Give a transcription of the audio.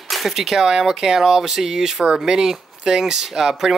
50 cal ammo can, obviously used for many things. Pretty